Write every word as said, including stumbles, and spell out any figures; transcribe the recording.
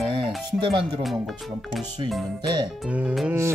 순대 만들어 놓은 것처럼 볼 수 있는데 음.